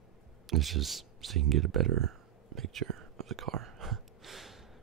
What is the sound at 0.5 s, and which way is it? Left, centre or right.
Speech, right.